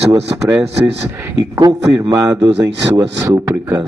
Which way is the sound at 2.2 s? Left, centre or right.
Right.